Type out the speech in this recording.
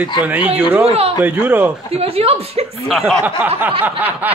To není Ďuro, to je Ďuro. Ty máš jeho.